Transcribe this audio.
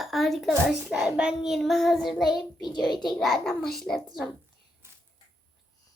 Arkadaşlar, ben yerimi hazırlayıp videoyu tekrardan başlatırım.